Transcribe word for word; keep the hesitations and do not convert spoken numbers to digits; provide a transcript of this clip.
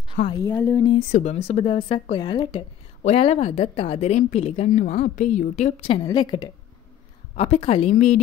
Hi යාළුවනේ, සුබම සුබ දවසක් ඔයාලට. ඔයාලව අදත් ආදරෙන් පිළිගන්නවා අපේ YouTube channel එකට. අපි කලින් වීඩියෝ.